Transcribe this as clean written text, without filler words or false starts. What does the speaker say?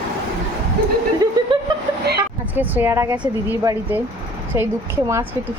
আজকে শ্রেয়ারা গেছে দিদির বাড়িতে, সেই দুঃখে মা আজকে।